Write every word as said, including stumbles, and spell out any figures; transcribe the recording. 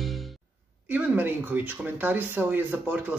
Ivan Marinković komentarisao je za portal.